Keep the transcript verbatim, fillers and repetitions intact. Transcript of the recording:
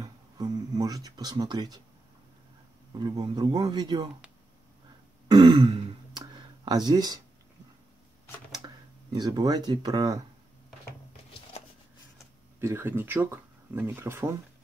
Вы можете посмотреть в любом другом видео. А здесь не забывайте про переходничок на микрофон.